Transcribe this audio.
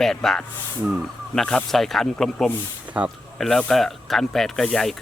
8 บาท อืม นะครับ ใส่ขันกลม ครับ ๆ แล้วก็ขัน8ก็ใหญ่